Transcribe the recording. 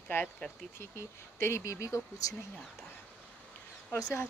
शिकायत करती थी कि तेरी बीबी को कुछ नहीं आता। और उसके।